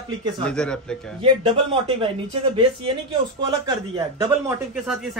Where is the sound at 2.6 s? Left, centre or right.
Centre.